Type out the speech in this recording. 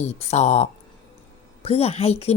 นีบศอก เพื่อให้ขึ้น